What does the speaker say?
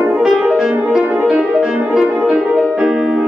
(no speech)